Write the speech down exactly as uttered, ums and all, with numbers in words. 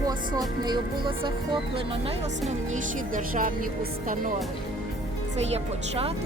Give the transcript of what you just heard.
Сотнею було захоплено найосновніші державні установи. Це є початок.